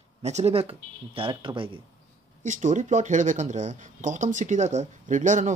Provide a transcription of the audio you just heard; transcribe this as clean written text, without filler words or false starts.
ಮೆಚ್ಚಲೇಬೇಕು character ಬಗ್ಗೆ. ಈ story plot ಹೇಳಬೇಕಂದ್ರೆ, ಗೌತಮ್ ಸಿಟಿದಾಗ ರಿಡ್ಲರ್ ಅನ್ನೋ.